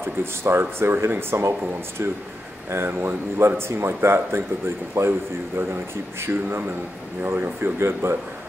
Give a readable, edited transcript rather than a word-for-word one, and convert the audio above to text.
To a good start because they were hitting some open ones too. And when you let a team like that think that they can play with you, they're going to keep shooting them, and they're going to feel good. But